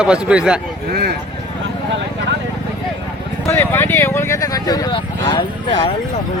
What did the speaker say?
First prize தான்.